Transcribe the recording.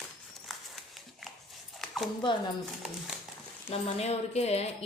ತುಂಬ ನಮ್ಮ ಮನೆಯವ್ರಿಗೆ.